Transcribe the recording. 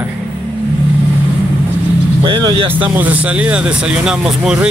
Bueno, ya estamos de salida, desayunamos muy rico.